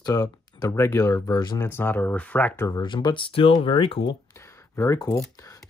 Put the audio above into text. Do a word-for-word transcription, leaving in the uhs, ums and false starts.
uh, the regular version. It's not a refractor version, but still very cool. Very cool.